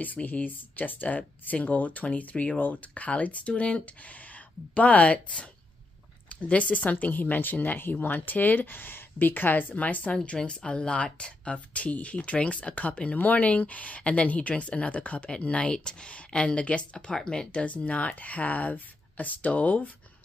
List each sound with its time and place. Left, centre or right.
0.0 s speech: left
6.2 s speech: left
10.1 s speech: left